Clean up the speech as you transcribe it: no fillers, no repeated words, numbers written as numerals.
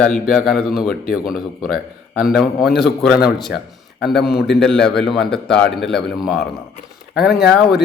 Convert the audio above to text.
അൽബിയാക്കാനത്തൊന്ന് വെട്ടി വെക്കൊണ്ട് സുക്കൂറെ, എന്റെ ഓഞ്ഞ സുക്കൂറെന്നെ വിളിച്ചാൽ എന്റെ മുടിന്റെ ലെവലും എന്റെ താടിന്റെ ലെവലും മാറുന്നതാണ്. അങ്ങനെ ഞാൻ ഒരു